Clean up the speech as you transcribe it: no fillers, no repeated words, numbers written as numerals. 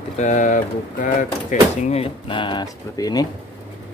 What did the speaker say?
Kita buka casingnya ya. Nah, seperti ini.